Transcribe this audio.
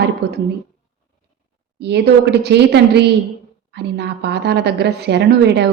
మారిపోతుంది. ఏదో ఒకటి చేయి తండ్రి అని నా పాదాల దగ్గర శరణు వేడావు.